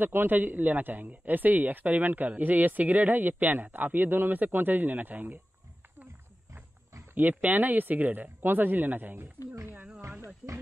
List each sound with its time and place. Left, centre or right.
0.0 s a man's voice: right
7.2 s a man's voice: right
10.2 s speech: right